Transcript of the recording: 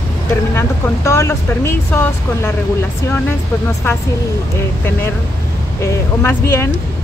Terminando con todos los permisos, con las regulaciones, pues no es fácil tener, o más bien